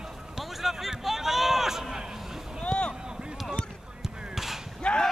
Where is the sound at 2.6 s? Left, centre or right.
Left.